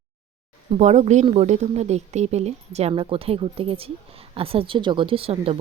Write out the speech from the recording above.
বড় গ্রিন বোর্ডে তোমরা দেখতেই পেলে যে আমরা কোথায় ঘুরতে গেছি, আচার্য জগদীশ চন্দ্র।